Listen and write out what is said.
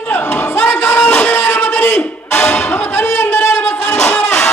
ಸರ್ಕಾರವೆಂದರೆ ನಮ್ಮ ದನಿ, ನಮ್ಮ ದನಿ ಎಂದರೆ ನಮ್ಮ ಸರ್ಕಾರ.